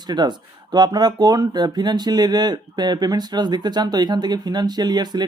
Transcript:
Status. তো আপনারা কোন ফিনান্সিয়াল ইয়ারের পেমেন্ট স্ট্যাটাস দেখতে চান, তো এখান থেকে financial year select.